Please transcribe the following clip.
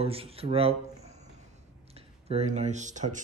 Throughout. Very nice touch.